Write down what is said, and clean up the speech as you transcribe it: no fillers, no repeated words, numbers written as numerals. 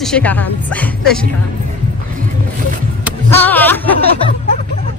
Shake her hands. Let's shake her hands. Ah.